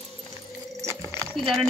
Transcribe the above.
ಈಗ.